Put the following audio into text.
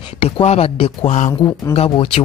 Tekwabadde kwangu nga.